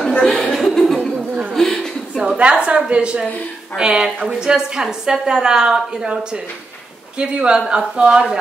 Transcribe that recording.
So that's our vision, and we just kind of set that out, you know, to give you a thought about.